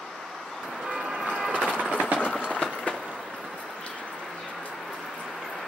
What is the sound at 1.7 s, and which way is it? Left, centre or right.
Train, right.